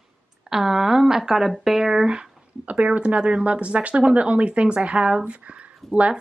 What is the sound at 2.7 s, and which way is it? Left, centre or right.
Speech, right.